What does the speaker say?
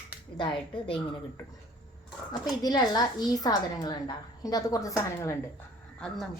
ഇതായിട്ട് ഇതെങ്ങനെ കിട്ടും. അപ്പോൾ ഇതിലുള്ള ഈ സാധനങ്ങളുണ്ടാ, ഇതിന്റെ അകത്ത് കുറച്ച് സാധനങ്ങളുണ്ട്. അത് നമുക്ക്.